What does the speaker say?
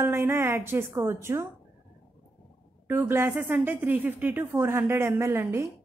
అయినా యాడ్ చేసుకోవచ్చు. 2 గ్లాసెస్ అంటే 350 to 400 ml అండి.